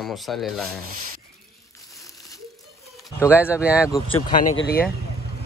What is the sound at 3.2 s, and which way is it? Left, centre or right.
Speech, centre.